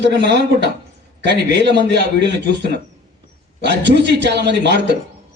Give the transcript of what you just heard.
మనం అనుకుంటాం, కానీ వేల మంది ఆ వీడియోని చూస్తున్నారు. అది చూసి చాలా మంది మారుతారు.